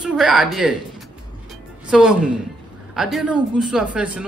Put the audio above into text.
So hwɛ adeɛ sɛ wahu adeɛ na wogu so a first no.